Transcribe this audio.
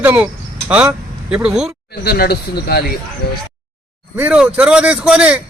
ఇప్పుడు ఊరు ఎంత నడుస్తుంది ఖాళీ వ్యవస్థ. మీరు చొరవ తీసుకొని.